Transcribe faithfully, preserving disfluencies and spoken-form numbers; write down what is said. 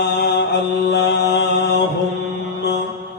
আল্লাহুম্মা।